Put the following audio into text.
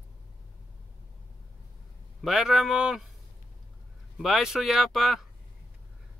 Bye, Ramón. Bye, Suyapa.